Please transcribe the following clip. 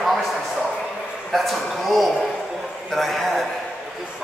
Promised myself. That's a goal that I had.